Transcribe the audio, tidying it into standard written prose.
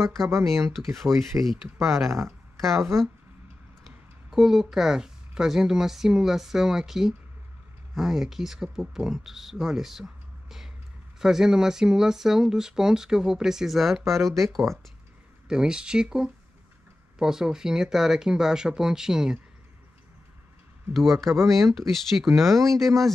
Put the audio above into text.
Acabamento que foi feito para a cava, colocar, fazendo uma simulação aqui, ai, aqui escapou pontos, olha só. Fazendo uma simulação dos pontos que eu vou precisar para o decote. Então, estico, posso alfinetar aqui embaixo a pontinha do acabamento, estico não em demasia.